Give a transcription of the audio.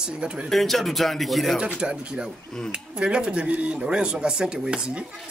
Enkya tutandikirawo. Enkya tutandikirawo. Ffe ebyaffe tebirinda olw'ensonga ssente weeziri.